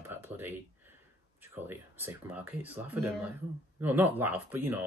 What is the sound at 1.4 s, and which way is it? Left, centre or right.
Speech, centre.